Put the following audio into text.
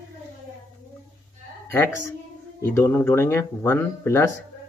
x, ये दोनों जोड़ेंगे 1 प्लस।